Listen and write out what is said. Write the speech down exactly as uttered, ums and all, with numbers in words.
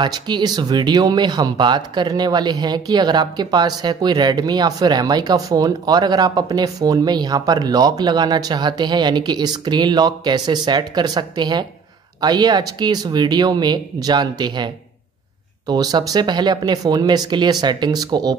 आज की इस वीडियो में हम बात करने वाले हैं कि अगर आपके पास है कोई Redmi या फिर एम आई का फ़ोन और अगर आप अपने फ़ोन में यहाँ पर लॉक लगाना चाहते हैं यानी कि स्क्रीन लॉक कैसे सेट कर सकते हैं, आइए आज की इस वीडियो में जानते हैं। तो सबसे पहले अपने फ़ोन में इसके लिए सेटिंग्स को ओपन।